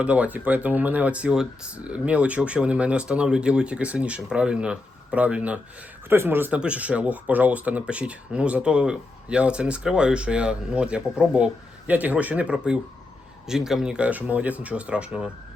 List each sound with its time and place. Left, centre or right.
0.0 s speech: right
1.3 s speech: centre
1.8 s speech: right
6.1 s speech: right
6.5 s speech: right
11.9 s speech: right
13.5 s speech: centre
14.0 s speech: right